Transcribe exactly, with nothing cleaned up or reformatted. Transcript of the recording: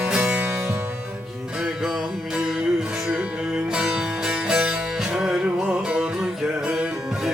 Yine gam yükünün kervanı geldi.